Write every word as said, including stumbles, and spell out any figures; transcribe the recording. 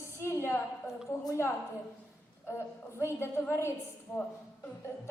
Весілля е, погуляти, е, вийде товариство. Е,